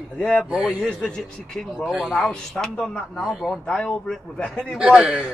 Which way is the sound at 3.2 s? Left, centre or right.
Centre.